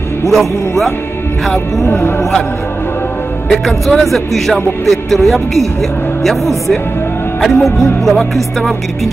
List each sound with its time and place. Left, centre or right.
0.3 s speech: centre
1.9 s music: left
3.6 s speech: centre